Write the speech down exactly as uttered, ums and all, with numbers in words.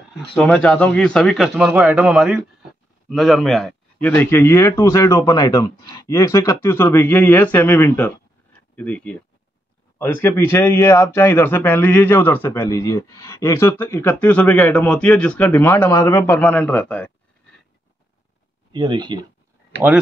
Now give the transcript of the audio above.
तो मैं चाहता हूँ कि सभी कस्टमर को आइटम हमारी नज़र में आए। ये देखिए, ये है to side open item, ये एक सौ इकतीस रुपये की है, ये है सेमी विंटर। ये देखिए, और इसके पीछे ये आप चाहे इधर से पहन लीजिए चाहे उधर से पहन लीजिए। एक सौ इकतीस रुपये की आइटम होती है जिसका डिमांड हमारे पे परमानेंट रहता है। ये देखिए, और इस।